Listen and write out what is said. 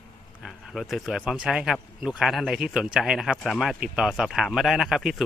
รถสวยๆพร้อมใช้ครับ ลูกค้าท่านใดที่สนใจนะครับ สามารถติดต่อสอบถามมาได้นะครับที่